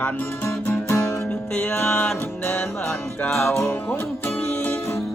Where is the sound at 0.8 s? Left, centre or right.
Left.